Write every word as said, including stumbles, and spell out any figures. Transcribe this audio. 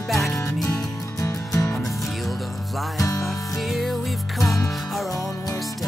Back at me. On the field of life, I fear we've come our own worst.